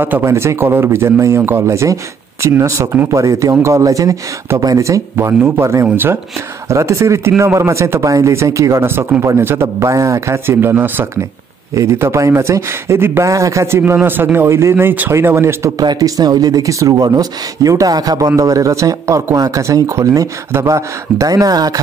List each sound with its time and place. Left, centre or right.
0.2 s speech: right
6.7 s speech: right
11.7 s speech: right
15.8 s speech: right